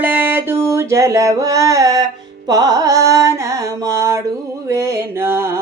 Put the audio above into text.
ಜಲವ ಪಾನ ಮಾಡುವೆನ.